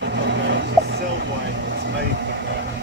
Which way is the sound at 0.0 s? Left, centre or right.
Right.